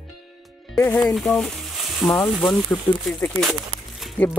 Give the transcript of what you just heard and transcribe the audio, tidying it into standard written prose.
ये है इनका माल 150 रुपीज़। देखिए ये।